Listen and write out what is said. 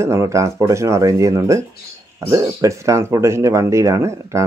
നമ്മൾ ട്രാൻസ്പോർട്ടേഷനും അറേഞ്ച് ചെയ്യുന്നുണ്ട്. അത് പെറ്റ്സ് ട്രാൻസ്പോർട്ടേഷന്റെ വണ്ടിയിലാണ്.